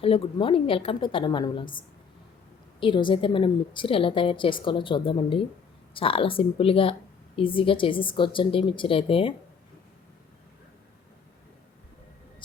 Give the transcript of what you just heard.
Hello, good morning, welcome to Tanu Manu vlogs. ఈరోజైతే మనం mixture ఎలా తయారు చేసుకోవాలో చూద్దామండి. చాలా సింపుల్గా ఈజీగా చేసేసుకోవచ్చండి మిక్చర్ అయితే.